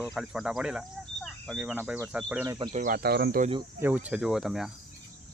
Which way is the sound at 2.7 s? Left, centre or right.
Right.